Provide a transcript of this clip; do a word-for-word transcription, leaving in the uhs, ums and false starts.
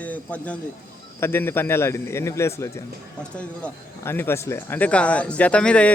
పద్దెనిమిది. పద్దెనిమిది పందాలు ఆడింది. ఎన్ని ప్లేస్లు వచ్చింది? ఫస్ట్ ఇది కూడా. అన్ని ఫస్ట్లే. అంటే కా- జత మీద.